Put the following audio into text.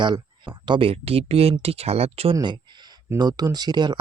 তবে টি-20 খেলার জন্যে নতুন সিরিয়াল।